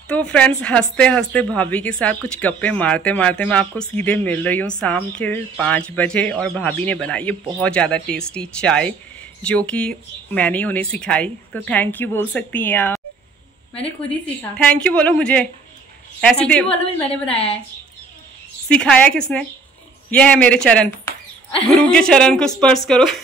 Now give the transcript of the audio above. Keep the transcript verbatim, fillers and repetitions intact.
तो फ्रेंड्स हंसते हंसते भाभी के साथ कुछ गप्पे मारते मारते मैं आपको सीधे मिल रही हूँ शाम के पाँच बजे, और भाभी ने बनाई है बहुत ज़्यादा टेस्टी चाय जो कि मैंने उन्हें सिखाई। तो thank you बोल सकती हैं आप? मैंने खुद ही सीखा। Thank you बोलो मुझे। ऐसे दे बोलो, मैंने बनाया है। सिखाया किसने? ये है मेरे चरण, गुरु के चरण को स्पर्श करो।